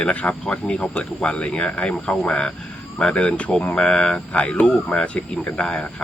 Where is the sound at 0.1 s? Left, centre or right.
Left.